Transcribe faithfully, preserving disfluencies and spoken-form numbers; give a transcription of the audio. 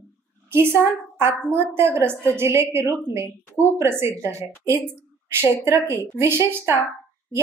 किसान आत्महत्याग्रस्त जिले के रूप में कुप्रसिद्ध है। इस क्षेत्र की विशेषता।